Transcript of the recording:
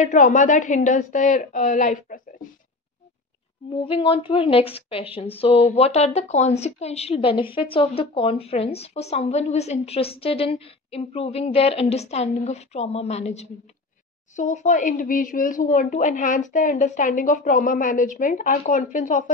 Trauma that hinders their life process. Moving on to our next question. So, what are the consequential benefits of the conference for someone who is interested in improving their understanding of trauma management? So, for individuals who want to enhance their understanding of trauma management, our conference offers